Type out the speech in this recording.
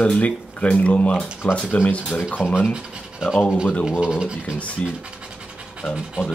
Lick granuloma, classical means very common all over the world. You can see all the